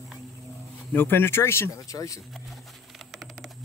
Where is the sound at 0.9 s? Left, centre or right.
Left.